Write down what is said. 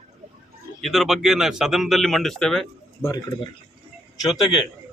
ಇದರ ಬಗ್ಗೆ ನಾವು ಸದನದಲ್ಲಿ ಮಂಡಿಸ್ತೇವೆ. ಜೊತೆಗೆ.